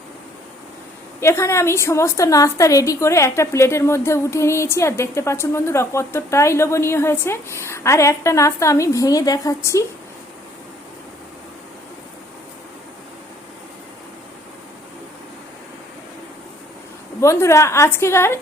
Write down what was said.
এখানে আমি সমস্ত নাস্তা রেডি করে একটা প্লেটের মধ্যে উঠে নিয়েছি। আর দেখতে পাচ্ছেন বন্ধুরা কতটাই লোভনীয় হয়েছে। আর একটা নাস্তা আমি ভেঙে দেখাচ্ছি। বন্ধুরা, আজকের